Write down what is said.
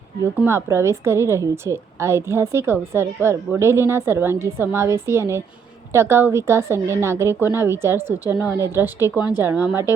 યુગમાં પ્રવેશ કરી રહ્યું છે. આ ઐતિહાસિક અવસર પર બોડેલીના સર્વાંગી, સમાવેશી અને ટકાઉ વિકાસ અંગે નાગરિકોના વિચાર, સૂચનો અને દ્રષ્ટિકોણ જાણવા માટે.